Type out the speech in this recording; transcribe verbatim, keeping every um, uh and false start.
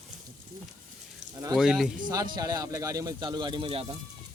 आणि अशा कोयली. साठ शाळ्या आपल्या गाडीमध्ये, चालू गाडीमध्ये आता.